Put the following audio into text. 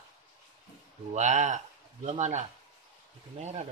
Dua. Dua mana? Itu merah.